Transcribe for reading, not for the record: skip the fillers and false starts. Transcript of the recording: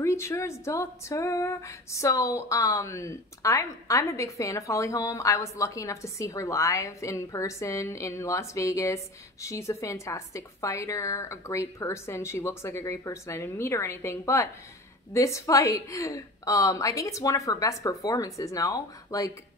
Preacher's daughter. So I'm a big fan of Holly Holm. I was lucky enough to see her live in person in Las Vegas. She's a fantastic fighter, a great person. She looks like a great person. I didn't meet her or anything, but this fight, I think it's one of her best performances now. Like,